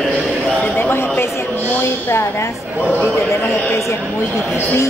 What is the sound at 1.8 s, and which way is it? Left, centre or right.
Speech, left.